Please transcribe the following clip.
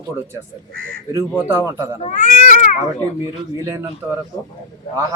కూడా వచ్చేస్తుంది, పెరిగిపోతూ ఉంటుంది అన్నమాట. కాబట్టి మీరు వీలైనంత వరకు ఆహారం.